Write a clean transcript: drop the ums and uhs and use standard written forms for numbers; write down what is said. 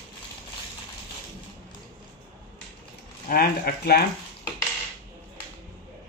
And a clamp.